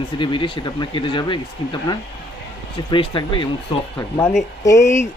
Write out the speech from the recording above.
Sensitivity সেটা আপনার কেটে যাবে, স্কিনটা আপনার ফ্রেশ থাকবে এবং সফট থাকবে। মানে এই।